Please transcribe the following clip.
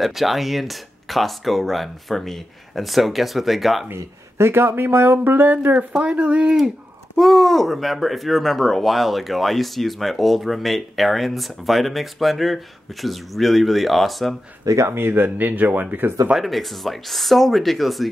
A giant Costco run for me. And so guess what they got me? They got me my own blender, finally! Woo! Remember, if you remember a while ago, I used to use my old roommate Aaron's Vitamix blender, which was really, really awesome. They got me the Ninja one because the Vitamix is like so ridiculously